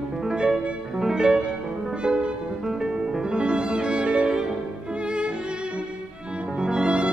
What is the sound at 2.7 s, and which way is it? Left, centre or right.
Music, centre.